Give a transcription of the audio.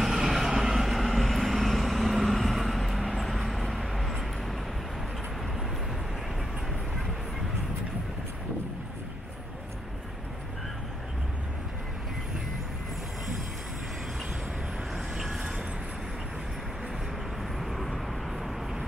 (no speech)